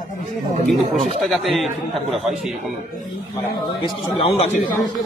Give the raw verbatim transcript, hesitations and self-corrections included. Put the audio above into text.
কিন্তু প্রসেসটা যাতে ঠিকঠাক করে হয় সেই রকম মানে বেশ কিছু গ্রাউন্ড আছে।